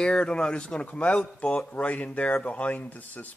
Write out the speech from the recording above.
I don't know how this is going to come out, but right in there behind the suspension.